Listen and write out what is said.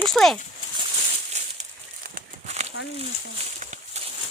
Пішли. Камінь знайшов.